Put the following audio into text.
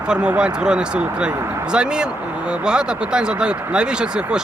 формувань Збройних сил України. Взамін багато питань задають, навіщо ці кошти.